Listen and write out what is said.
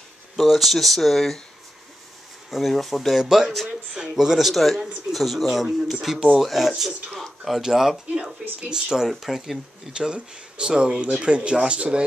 But let's just say an eventful day. But we're gonna start because the people at our job started pranking each other. So they pranked Josh today.